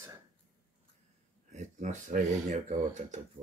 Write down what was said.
Это настроение у кого-то тупое.